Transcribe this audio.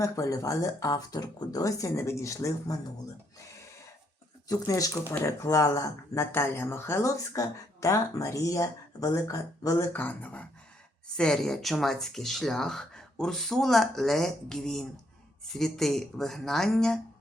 Хвилювали авторку, досі не відійшли в минуле. Цю книжку переклала Наталія Михайловська та Марія Великанова. Серія «Чумацький шлях», Урсула Ле Гвін. Світи вигнання.